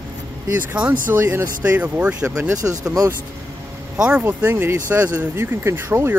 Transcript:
He's constantly in a state of worship, and this is the most powerful thing that he says is if you can control your